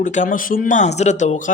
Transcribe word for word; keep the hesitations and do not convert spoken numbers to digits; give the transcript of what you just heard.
கொடுக்காம சும்மா ஹஸ்ரத்தை உட்கார.